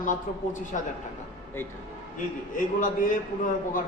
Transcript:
মাত্র 25,000 টাকা। এইটা? জি জি, এইগুলা দিয়ে 15 প্রকার।